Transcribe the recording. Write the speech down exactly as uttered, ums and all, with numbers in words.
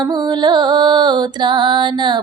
ములో త్రాణ.